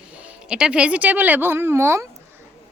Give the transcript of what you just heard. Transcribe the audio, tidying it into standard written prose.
এটা ভেজিটেবল এবং মোম।